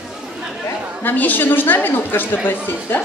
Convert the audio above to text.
Нам еще нужна минутка, чтобы сесть, да?